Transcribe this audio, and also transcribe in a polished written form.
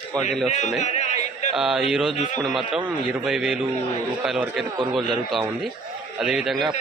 క్వాలిటీలు వస్తున్నాయి. ఈరోజు చూసుకుంటే మాత్రం 20,000 రూపాయల వరకు అయితే కొనుగోలు జరుగుతూ ఉంది. అదేవిధంగా.